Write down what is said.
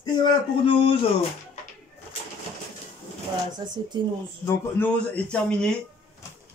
Et voilà pour Noz. Voilà, ça c'était Noz. Donc Noz est terminé.